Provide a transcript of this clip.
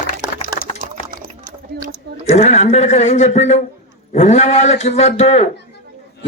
ఎందుకంటే అంబేద్కర్ ఏం చెప్పిండు? ఉన్న వాళ్ళకి ఇవ్వద్దు.